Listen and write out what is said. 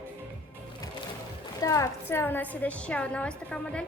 Так, це у нас іде ще одна ось така модель.